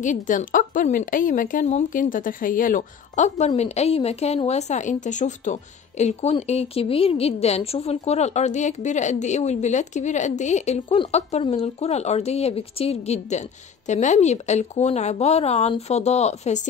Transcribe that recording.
جدا، أكبر من أي مكان ممكن تتخيله، أكبر من أي مكان واسع أنت شفته. الكون إيه؟ كبير جدا. شوف الكرة الأرضية كبيرة قد إيه والبلاد كبيرة قد إيه، الكون أكبر من الكرة الأرضية بكتير جدا. تمام، يبقى الكون عبارة عن فضاء فسيح.